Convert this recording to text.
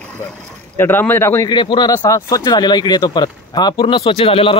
त्या ड्राममध्ये टाकून इकडे पूर्ण रस्ता स्वच्छ झालेला इकडे येतो परत. हा पूर्ण स्वच्छ झालेला.